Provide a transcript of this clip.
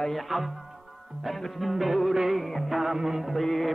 يحط هبت منه ريحة من طيب.